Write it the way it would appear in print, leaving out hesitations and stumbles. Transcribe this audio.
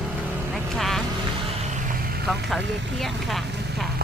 นะคะ ของเขายายเที่ยงค่ะนี่ค่ะ